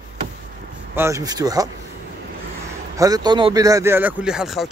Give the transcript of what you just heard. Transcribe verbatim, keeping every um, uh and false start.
ماهيش مفتوحة هذه الطوموبيل هذه. على كل حال.